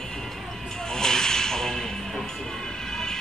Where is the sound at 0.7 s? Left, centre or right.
Centre.